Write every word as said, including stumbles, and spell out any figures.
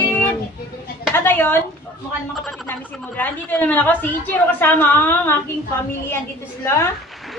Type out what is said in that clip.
At ayun, mukha naman kapatid namin si Mudra. Andito naman ako, si Ichiro, kasama ang aking family. Andito sila.